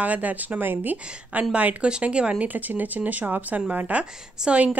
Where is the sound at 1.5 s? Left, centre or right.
Centre.